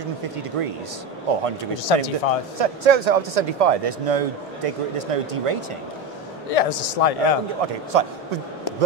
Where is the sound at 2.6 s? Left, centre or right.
Right.